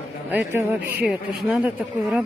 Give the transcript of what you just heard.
Это вообще, это ж надо такую работу.